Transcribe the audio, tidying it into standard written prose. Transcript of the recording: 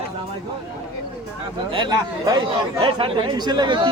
কিসে লাগে?